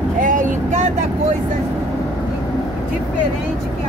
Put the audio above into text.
É em cada coisa diferente que